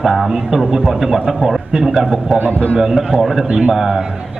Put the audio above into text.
3ตำรวจภูธรจังหวัดนครที่ทำการปกครองอำเภอเมืองนครราชสีมา